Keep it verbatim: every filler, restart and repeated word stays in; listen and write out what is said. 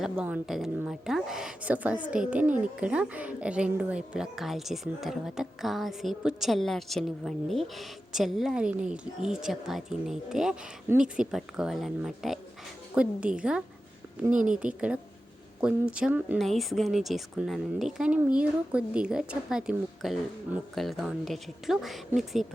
బాగుంటుంది అనమాట. So first అయితే నేను ఇక్కడ రెండు వైపులా కాల్చేసిన తర్వాత కాసేపు చల్లార్చనివ్వండి. చల్లారిన ఈ చపాతీని అయితే మిక్సీ పట్టుకోవాలన్నమాట. కొద్దిగా నేనైతే ఇక్కడ కొంచెం నైస్గానే చేసుకున్నానండి, కానీ మీరు కొద్దిగా చపాతీ ముక్కలు ముక్కలుగా ఉండేటట్లు మిక్సీ.